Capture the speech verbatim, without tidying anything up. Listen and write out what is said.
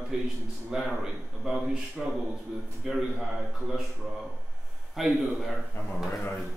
Patients, Larry, about his struggles with very high cholesterol. How you doing, Larry? I'm all right. How are you?